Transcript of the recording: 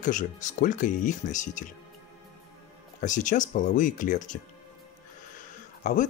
Же, сколько и их носитель. А сейчас половые клетки. А в